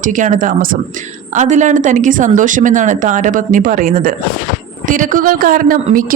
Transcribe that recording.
ഒറ്റയ്ക്കാണ് താമസം. അതിലാണ് തനിക്ക് സന്തോഷമെന്നാണ് താരപത്നി പറയുന്നത്. തിരക്കുകൾ കാരണം മിക്ക